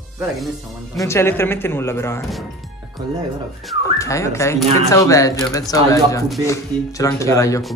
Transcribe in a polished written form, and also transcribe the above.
Guarda che noi stiamo mangiando. Non c'è letteralmente nulla però, eh. Ecco lei, guarda. Ok. Pensavo peggio, pensavo peggio. A cubetti. Ce l'ho anch'io l'aglio a.